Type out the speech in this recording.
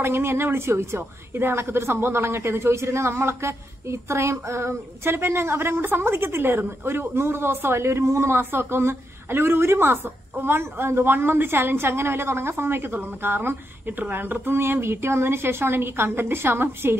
തുടങ്ങി എന്നെ വിളിച്ച് ചോദിച്ചോ, ഇത് കണക്കത്തൊരു സംഭവം തുടങ്ങട്ടെ എന്ന് ചോദിച്ചിരുന്നെങ്കിൽ നമ്മളൊക്കെ ഇത്രയും ചിലപ്പോ എന്നെ അവരങ്ങോട്ട് സമ്മതിക്കത്തില്ലായിരുന്നു. ഒരു 100 ദിവസമോ അല്ലെ ഒരു 3 മാസമൊക്കെ ഒന്ന്, അല്ലെ ഒരു മാസം 1 മന്ത് ചാലഞ്ച് അങ്ങനെ വല്ല തുടങ്ങാൻ സമ്മതിക്കത്തുള്ളൂ. കാരണം ഈ ട്രിവാൻഡ്രത്ത് നിന്ന് ഞാൻ വീട്ടിൽ വന്നതിന് ശേഷമാണ് എനിക്ക് കണ്ടന്റ് ക്ഷാമം.